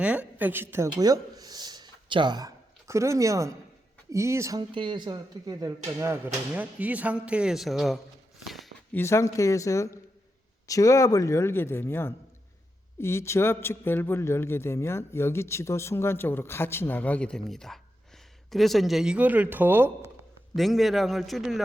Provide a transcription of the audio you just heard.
Back seat하고요. 자, 그러면 이 상태에서 어떻게 될 거냐 그러면 이 상태에서 저압을 열게 되면, 이 저압측 밸브를 열게 되면 여기치도 순간적으로 같이 나가게 됩니다. 그래서 이제 이거를 더 냉매량을 줄이려.